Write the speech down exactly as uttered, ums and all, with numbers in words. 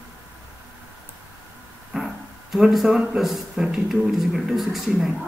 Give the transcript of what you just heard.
Uh, thirty-seven plus thirty-two, it is equal to sixty-nine.